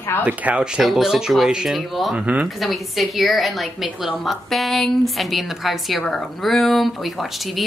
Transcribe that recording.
The couch table situation. Because then we can sit here and like make little mukbangs and be in the privacy of our own room. We can watch TV.